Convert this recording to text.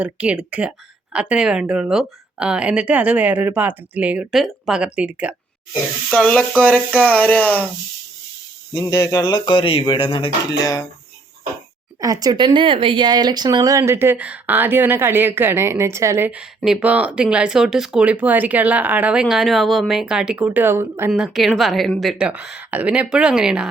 പെറുക്കിയെടുക്കുക, അത്രേ വേണ്ടുള്ളൂ. എന്നിട്ട് അത് വേറൊരു പാത്രത്തിലേക്കിട്ട് പകർത്തിയെടുക്കുക. കള്ളക്കൊരക്കാരാ, നിന്റെ കള്ളക്കൊര ഇവിടെ നടക്കില്ല. അച്ചുട്ടന്റെ വയ്യായ ലക്ഷണങ്ങൾ കണ്ടിട്ട് ആദ്യം അവനെ കളിയാക്കുകയാണ്. എന്ന് വെച്ചാൽ ഇനിയിപ്പോൾ തിങ്കളാഴ്ച തൊട്ട് സ്കൂളിൽ പോകാതിരിക്കാനുള്ള അടവെങ്ങാനും ആവും അമ്മേ, കാട്ടിക്കൂട്ടുമാവും എന്നൊക്കെയാണ് പറയുന്നത് കേട്ടോ. അത് പിന്നെ എപ്പോഴും അങ്ങനെയാണ്.